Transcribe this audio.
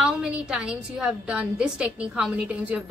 How many times you have done this technique, how many times you have